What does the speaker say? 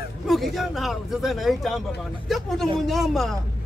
Huyu kijana sasa na hii tamba bana. Japo tu mnyama.